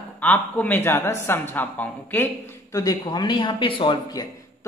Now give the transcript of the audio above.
आपको मैं ज्यादा समझा पाऊं। ओके, तो देखो हमने यहाँ पे सॉल्व किया।